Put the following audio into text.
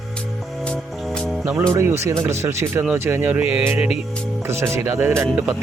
നമ്മളിവിടെ യൂസ് ചെയ്യുന്ന crystal sheet എന്ന് വെച്ച് കഴിഞ്ഞാൽ ഒരു 7 അടി ക്രിസ്റ്റൽ ഷീറ്റ്, അതായത് 2 10.